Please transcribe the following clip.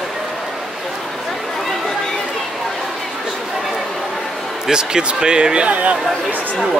This kids play area? Yeah. It's new.